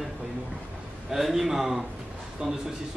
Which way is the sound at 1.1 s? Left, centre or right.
Centre.